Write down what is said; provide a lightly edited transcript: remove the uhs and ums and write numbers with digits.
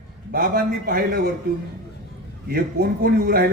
बाबांनी पाहिलं वरतून की हे कोण कोण येऊ राहिले.